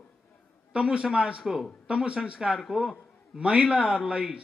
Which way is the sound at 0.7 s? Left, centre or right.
Right.